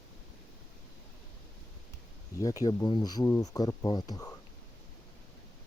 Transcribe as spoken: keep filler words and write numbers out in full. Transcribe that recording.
Як я бомжую в Карпатах.